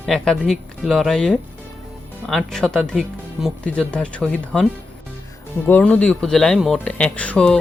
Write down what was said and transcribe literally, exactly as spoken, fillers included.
একাধিক লড়াইয়ে আট শতাধিক মুক্তিযোদ্ধা শহীদ হন। গৌরনদী উপজেলায় মোট একশো।